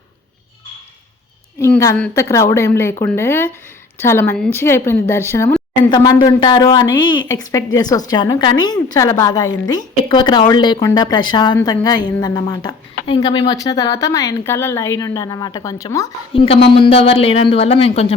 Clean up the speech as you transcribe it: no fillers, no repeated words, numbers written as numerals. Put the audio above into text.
ఇంకా అంత క్రౌడ్ ఏం లేకుండే చాలా మంచిగా అయిపోయింది దర్శనము. ఎంతమంది ఉంటారో అని ఎక్స్పెక్ట్ చేసి వచ్చాను, కానీ చాలా బాగా అయింది. ఎక్కువ క్రౌడ్ లేకుండా ప్రశాంతంగా అయిందన్నమాట. ఇంకా మేము వచ్చిన తర్వాత మా వెనకాల లైన్ ఉండే అన్నమాట కొంచెము. ఇంకా మా ముందు ఎవరు లేనందువల్ల మేము కొంచెం.